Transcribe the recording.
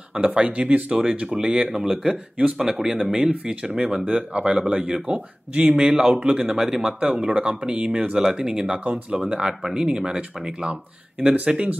அந்த 5 GB ஸ்டோரேஜுக்குள்ளேயே நம்மளுக்கு use பண்ணக்கூடிய அந்த மெயில் ஃபீச்சருமே வந்து அவைலபிளாக இருக்கும். ஜிமெயில், அவுட்லுக் இந்த மாதிரி மற்ற உங்களோட கம்பெனி இமெயில்ஸ் எல்லாத்தையும் நீங்கள் இந்த அக்கௌண்ட்ஸில் வந்து ஆட் பண்ணி நீங்கள் மேனேஜ் பண்ணிக்கலாம். இந்த செட்டிங்ஸ்.